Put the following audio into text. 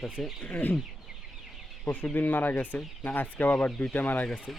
আছে। পরশু দিন মারা গেছে না, আজকেও আবার দুইটা মারা গেছে।